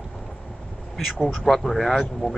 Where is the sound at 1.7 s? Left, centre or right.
Centre.